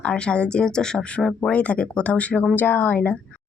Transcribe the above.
আর সাজার জিনিস তো সবসময় পরেই থাকে, কোথাও সেরকম যাওয়া হয় না।